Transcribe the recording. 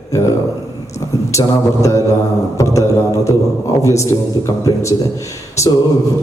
ಜನ ಬರ್ತಾ ಇಲ್ಲ, ಬರ್ತಾ ಇಲ್ಲ ಅನ್ನೋದು ಆಬ್ವಿಯಸ್ಲಿ ಒಂದು ಕಂಪ್ಲೇಂಟ್ಸ್ ಇದೆ. ಸೊ.